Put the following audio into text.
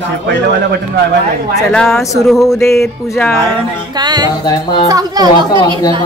पहिलं वाला बटन. चला, सुरू होऊ देत पूजा. काय?